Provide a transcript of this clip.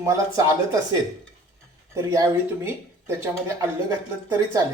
तुम्हाला चालत असेल तर यावेळी तुम्ही त्याच्यामध्ये आलं घातलं तरी चालेल.